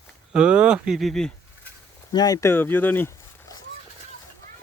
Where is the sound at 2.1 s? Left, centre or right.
Centre.